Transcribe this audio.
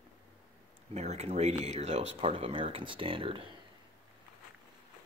American Radiator, that was part of American Standard.